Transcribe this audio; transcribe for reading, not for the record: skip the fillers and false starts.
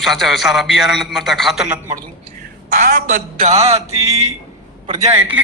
સાચા સારા બિયારણ નથી મળતા, ખાતર નથી મળતું. આ બધાથી પ્રજા એટલી.